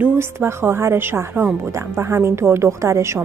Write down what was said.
دوست و خواهر شهرام بودم و همینطور دختر شما.